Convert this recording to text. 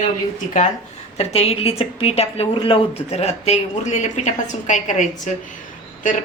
बनवली होती काल, तर त्या इडलीचं पीठ आपलं उरलं होतं. तर ते उरलेल्या पिठापासून काय करायचं तर.